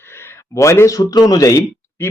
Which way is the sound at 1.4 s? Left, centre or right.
Left.